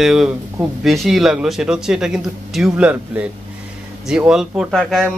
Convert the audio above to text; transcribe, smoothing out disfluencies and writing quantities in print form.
খুব বেশি লাগলো, সেটা হচ্ছে এটা কিন্তু টিউবলার প্লেট, যে অল্প টাকায়।